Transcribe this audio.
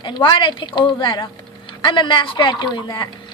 And why'd I pick all of that up? I'm a master at doing that.